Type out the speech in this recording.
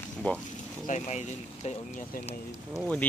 บ่ ใส่ไม้ดิ ใส่เอาเหยื่อใส่ไม้ดิ โอ้ ดี